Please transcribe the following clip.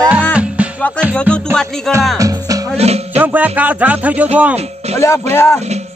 ચોકન જોતો તું આટલી ગળા ચમ ભયા કાળ ઝાડ થઈ ગયો છો આમ? અલ્યા ભયા.